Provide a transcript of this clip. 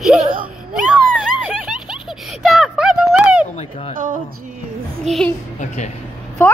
No! For the win! Oh my god. Oh, jeez. Okay. 4.